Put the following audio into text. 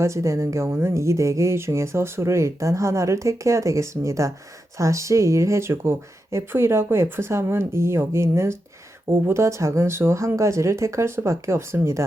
가지 되는 경우는 이 네 개의 중에서 수를 일단 하나를 택해야 되겠습니다. 4C1 해주고 F1하고 F3은 이 여기 있는 5보다 작은 수 한 가지를 택할 수밖에 없습니다.